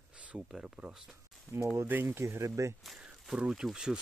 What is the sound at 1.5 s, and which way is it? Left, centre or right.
Speech, left.